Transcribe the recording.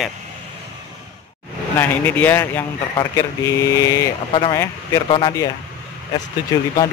Nah, ini dia yang terparkir di apa namanya? Tirtonadi ya. S75